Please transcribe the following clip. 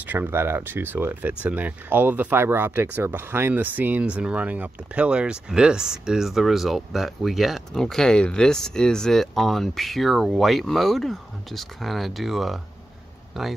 Trimmed that out too so it fits in there. All of the fiber optics are behind the scenes and running up the pillars. This is the result that we get. Okay, this is it on pure white mode. I'll just kind of do a nice